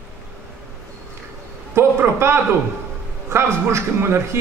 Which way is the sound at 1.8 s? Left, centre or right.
Right.